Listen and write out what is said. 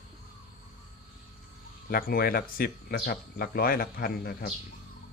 หลักหน่วยหลักสิบนะครับ หลักร้อยหลักพันนะครับ